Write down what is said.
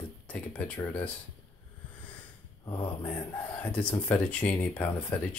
To take a picture of this. Oh man, I did some fettuccine, pound of fettuccine.